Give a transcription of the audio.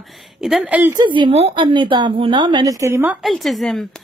إذا ألتزم النظام، هنا معنى الكلمة ألتزم.